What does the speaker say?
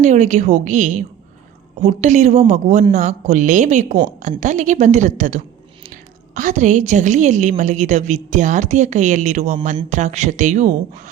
ಮನೆಯೊಳಗೆ ಹೋಗಿ ಹುಟ್ಟಲಿರುವ ಮಗುವನ್ನು ಕೊಲ್ಲೇಬೇಕು ಅಂತ ಅಲ್ಲಿಗೆ ಬಂದಿರುತ್ತದು. ಆದರೆ ಜಗಲಿಯಲ್ಲಿ ಮಲಗಿದ ವಿದ್ಯಾರ್ಥಿಯ ಕೈಯಲ್ಲಿರುವ ಮಂತ್ರಾಕ್ಷತೆಯು.